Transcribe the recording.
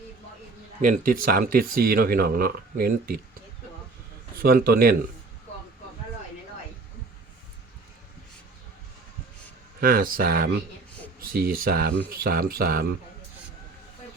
เน้นติด3ติด4เนาะพี่น้องเนาะเน้นติด ส่วนตัวเน้น 53 43 33